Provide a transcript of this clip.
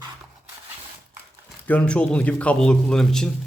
Görmüş olduğunuz gibi kablolu kullanım için.